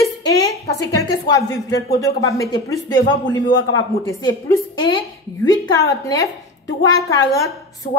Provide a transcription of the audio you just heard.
1, paske kèlkeswa w ap viv lòt kote, ou kapab mete plis devan pou nimewo a kapab monte. Se +1 849 340.